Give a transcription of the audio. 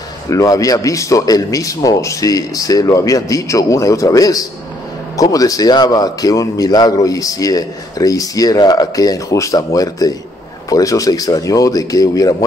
Lo había visto él mismo, si se lo habían dicho una y otra vez. Cómo deseaba que un milagro rehiciera aquella injusta muerte. Por eso se extrañó de que hubiera muerto.